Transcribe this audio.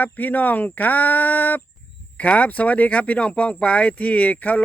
พี่น้องครับ ครับ สวัสดีครับพี่น้องป้องปายที่เคาร